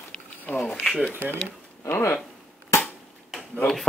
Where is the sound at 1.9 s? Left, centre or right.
Left.